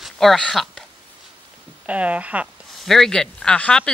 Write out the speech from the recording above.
or a hop? A hop. Very good. A hop.